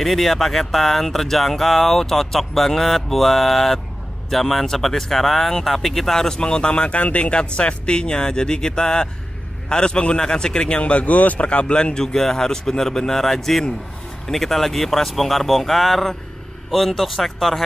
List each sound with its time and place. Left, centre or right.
0.0 s speech: centre